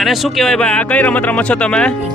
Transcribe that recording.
આને શું કહેવાય ભાઈ? આ કઈ રમત રમો છો તમે?